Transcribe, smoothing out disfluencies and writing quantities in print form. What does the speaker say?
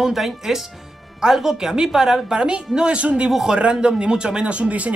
Mountain es algo que a mí, para mí, no es un dibujo random, ni mucho menos un diseño.